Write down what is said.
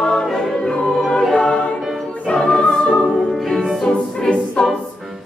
Aleluia, s-a născut Iisus Hristos.